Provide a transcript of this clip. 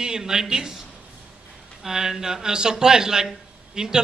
In 90s, and I was surprised, like Intel.